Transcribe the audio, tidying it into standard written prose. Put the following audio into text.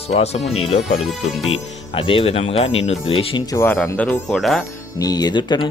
విశ్వాసము నీలో కలుగుతుంది. అదే విధముగా నిన్ను ద్వేషించు వారందరూ కూడా నీ ఎదుట.